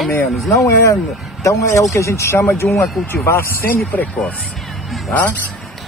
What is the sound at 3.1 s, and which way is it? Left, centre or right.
Speech, left.